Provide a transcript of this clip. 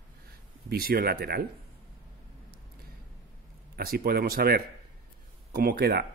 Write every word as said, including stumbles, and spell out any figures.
Visión lateral. Así podemos saber cómo queda.